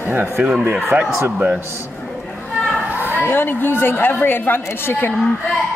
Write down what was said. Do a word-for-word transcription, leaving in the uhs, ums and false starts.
Yeah, feeling the effects of this. Leonie using every advantage she can.